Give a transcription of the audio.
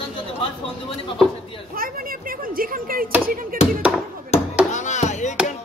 হয় মানে আপনি এখন যেখানকার ইচ্ছে সেখানকার দিলে তো হবে না। না না, এইখান।